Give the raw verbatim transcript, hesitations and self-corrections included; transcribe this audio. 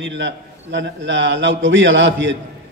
La, la, la, la autovía, la A siete.